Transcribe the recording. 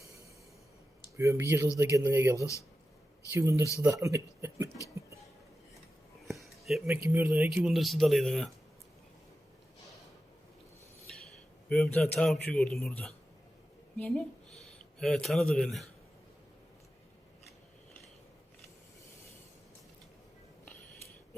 Bir kız da kendine gel kız. 2 gündür sıdalanıyor. Ekmek yemiyordun, 2 gündür sıdalıydın ha. Ben bir tane takipçi gördüm orada. Niye mi? Evet, tanıdı beni.